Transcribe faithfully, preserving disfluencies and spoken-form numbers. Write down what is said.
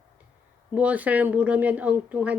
무엇을 물으면 엉뚱한.